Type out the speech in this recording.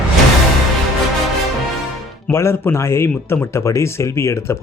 வளர்ப்பு நாயை முத்தமிட்டபடி செல்வி எடுத்த.